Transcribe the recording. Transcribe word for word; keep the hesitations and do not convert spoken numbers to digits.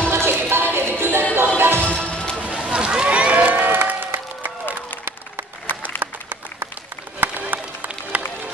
Shake your body, baby, do that conga.